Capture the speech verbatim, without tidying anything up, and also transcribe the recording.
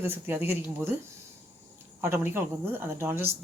சக்தி அதிகரிக்கும் போது ஆட்டோமேட்டிக்காக அவங்களுக்கு வந்து அந்த டான்சில்ஸ்.